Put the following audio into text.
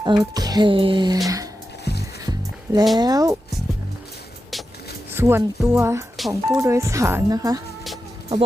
โอเค แล้ว ส่วนตัวของผู้โดยสารนะคะ